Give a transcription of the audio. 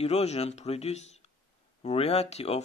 Erosion produces variety of